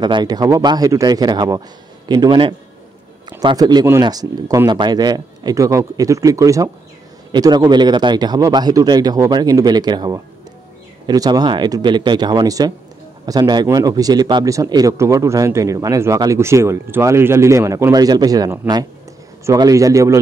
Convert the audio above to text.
তাৰিখ দেখাব বা সেইটো তাৰিখে দেখাব, কিন্তু মানে পাৰফেক্টলি কোনো গম নাপায় যে এইটো আকৌ এইটোত ক্লিক কৰি চাওক, এইটোত আকৌ বেলেগ এটা তাৰিখ দেখাব বা সেইটো তাৰিখ দেখাব পাৰে, কিন্তু বেলেগকৈ দেখাব। এইটোত চাব হা, এইটোত বেলেগ তাৰিখ দেখাব নিশ্চয়। Assam Direct Recruitment officially publish on 8 October 2022, মানে যোৱাকালি গুচিয়ে গ'ল। যোৱাকালি ৰিজাল্ট দিলেই, মানে কোনোবা ৰিজাল্ট পাইছে জানো? নাই। যোৱাকালি ৰিজাল্ট দিয়া।